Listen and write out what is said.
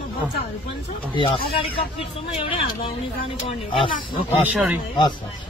बच्चाहरू पनि छ। ए, हस्। अगाडि ककपिटसम्म एउटै हावा आउने जाने गर्ने हो क्या। हस्। Okay, sorry. हस् हस्।